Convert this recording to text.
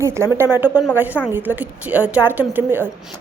घेतला. मी टमॅटो पण मगाशी सांगितलं की 4 चमचे मी.